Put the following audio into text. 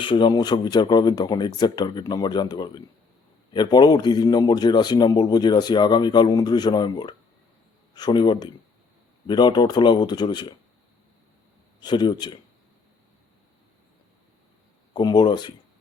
জন্মছক বিচার করাবেন, তখন exact target number জানতে পারবেন। এর পরবর্তী 3 নম্বর যে রাশির নাম বলবো, যে রাশি আগামীকাল 29শে নভেম্বর শনিবার দিন বিরাট অর্থ লাভ হতে চলেছে, সেটি হচ্ছে কুম্ভ রাশি।